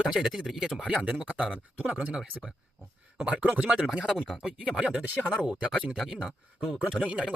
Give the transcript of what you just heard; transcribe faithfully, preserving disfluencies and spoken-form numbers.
그 당시에 네티즌들이 이게 좀 말이 안 되는 것 같다라는 누구나 그런 생각을 했을 거야. 어. 그 말- 그런 거짓말들을 많이 하다 보니까 어, 이게 말이 안 되는데 시 하나로 대학 갈 수 있는 대학이 있나? 그 그런 전형이 있냐 이런 거.